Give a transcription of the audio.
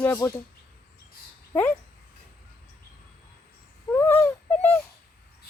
മേപ്പോട്ട്. ഏ, പിന്നെ.